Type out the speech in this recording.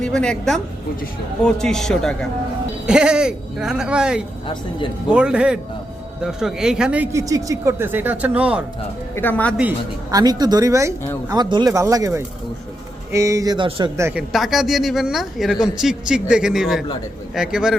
নেবেন একদম 2500। 2500 টাকা। এই রানা ভাই, আর্সেঞ্জেল। Gold head. দর্শক, এইখানেই কি চিকচিক করতেছে, এটা হচ্ছে নর, এটা মাদি। মাদি। আমি একটু ধরি ভাই? হ্যাঁ, অবশ্যই। আমার ধরলে ভাল লাগে ভাই। অবশ্যই। এই যে দর্শক দেখেন, টাকা দিয়ে নিবেন না, এরকম চিক চিক দেখে নিবেন। Raw blood এর ভাই। একেবারে।